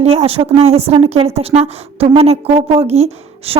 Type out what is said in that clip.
ಅಶೋಕ್ನ ಹೆಸರನ್ನು ಕೇಳಿದ ತಕ್ಷಣ ತುಂಬಾ ಕೋಪ ಹೋಗಿ.